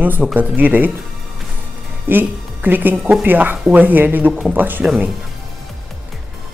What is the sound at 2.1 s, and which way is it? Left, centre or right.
Speech, right.